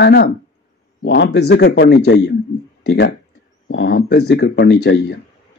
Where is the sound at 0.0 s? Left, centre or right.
Left.